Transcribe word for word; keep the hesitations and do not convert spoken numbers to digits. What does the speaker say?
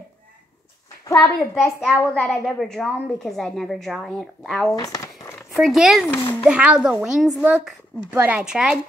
Probably the best owl that I've ever drawn because I never draw owls. Forgive how the wings look, but I tried.